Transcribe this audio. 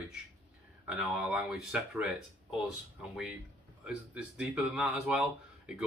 And how our language separates us, and it's deeper than that as well.